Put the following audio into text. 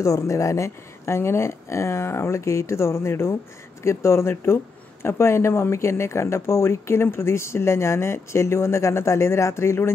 തുറന്നിടാനേ. അങ്ങനെ അവൾ ഗേറ്റ് തുറന്നിട്ടു. അപ്പോൾ എന്റെ മമ്മിക്ക് എന്നെ കണ്ടപ്പോൾ ഒരിക്കലും പ്രതീക്ഷിച്ചില്ല ഞാൻ ചെല്ലുമെന്ന്. കാരണം തലേന്ന് രാത്രിയിലൂടെ.